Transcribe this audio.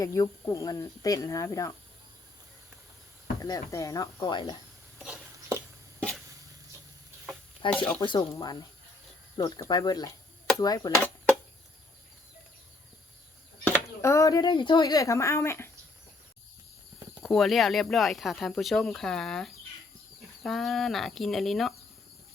อยากยุบกุ้งกันเต้นนะพี่น้อง ก็แล้วแต่เนาะก้อยเลย พาสิออกไปส่งมัน รถก็ไปเบิดเลยช่วยผลแล้ว เออเดี๋ยวได้อยู่โทษอีกเลยค่ะมาเอาแม่ ครัวเรียบร้อยค่ะท่านผู้ชมค่ะ ป้าหนากินอะไรเนาะ